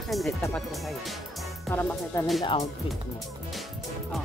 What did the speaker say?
Ano, tapat ko sa'yo. Para makita nila outfit mo. Oh.